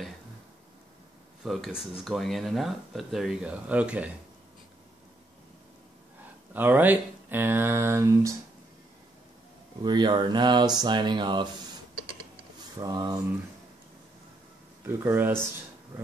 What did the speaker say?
Focus is going in and out, but there you go. Okay. All right, and we are now signing off from Bucharest.